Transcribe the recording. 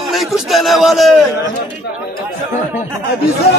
नहीं कुछ देने वाले।